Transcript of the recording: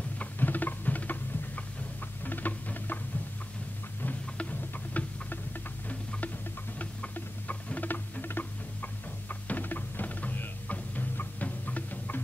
(no speech)